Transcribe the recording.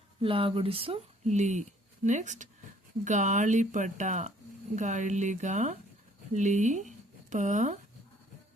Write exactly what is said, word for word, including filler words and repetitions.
ಲಾಗುಡಿಸು ಲಿ. ನೆಕ್ಸ್ಟ್ ಗಾಳಿಪಟ. ಗಾಳಿ ಗಾ ಳಿ ಪ.